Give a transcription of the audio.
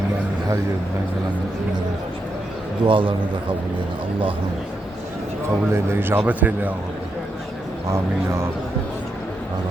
Dünyanın her yerinden gelen müminlerin dualarını da kabul eyle. Allah'ım kabul eyle, icabet eyle ya Rabbi. Amin ya Rabbi.